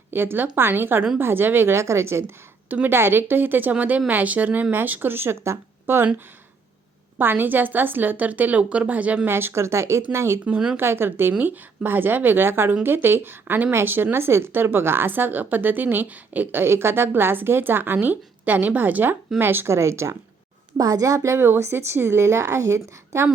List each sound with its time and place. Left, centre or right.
0.1 s a woman's voice: right
1.7 s speech: right
2.6 s a woman's voice: right
2.9 s a woman's voice: right
7.2 s a woman's voice: right
9.2 s a woman's voice: right
11.3 s a woman's voice: right
14.5 s a woman's voice: right
17.9 s a woman's voice: right
19.6 s speech: right
20.7 s a woman's voice: right
21.2 s speech: right